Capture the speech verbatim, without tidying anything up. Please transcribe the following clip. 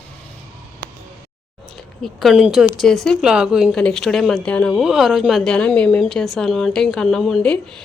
ఇక్కడ నుంచి వచ్చేసి వ్లాగు ఇంకా నెక్స్ట్ డే మధ్యాహ్నము. ఆ రోజు మధ్యాహ్నం మేమేం చేశాను అంటే, ఇంకా అన్నం వండి.